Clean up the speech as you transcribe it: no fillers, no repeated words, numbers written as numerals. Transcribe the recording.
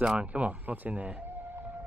Zone, come on, what's in there?